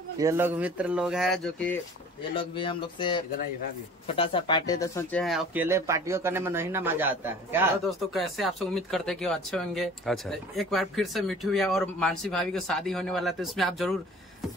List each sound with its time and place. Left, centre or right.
0.2 s speech: centre
2.3 s speech: centre
5.2 s speech: centre